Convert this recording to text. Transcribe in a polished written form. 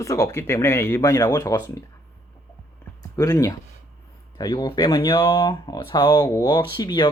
수가 없기 때문에 그냥 일반이라고 적었습니다. 을은요. 자, 6억 빼면요. 4억, 5억, 12억.